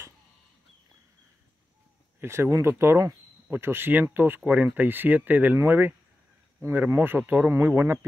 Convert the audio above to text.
El segundo toro, 847 del 9, un hermoso toro, muy buena.